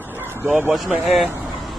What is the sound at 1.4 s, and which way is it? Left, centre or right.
Vehicle, centre.